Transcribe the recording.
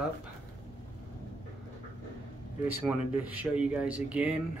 Up. I just wanted to show you guys again.